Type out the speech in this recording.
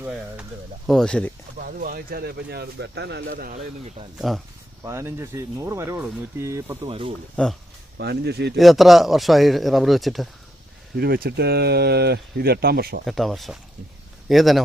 അതിന്റെ വില. ഓ ശരി. അപ്പോൾ അത് വാങ്ങിച്ചാലേ ഇപ്പം ഞാൻ വെട്ടാനല്ലാതെ ആളെയൊന്നും കിട്ടാനില്ല. 15 ഷീറ്റ്, 100 മരമുള്ളൂ, 110 മരമുള്ളൂ. 15 ഷീറ്റ്. ഇത് എത്ര വർഷമായി റബ്ബർ വെച്ചിട്ട്? ഇത് വെച്ചിട്ട് ഇത് 8-ാം വർഷമാണ്. 8-ാം വർഷം. ഏതനം?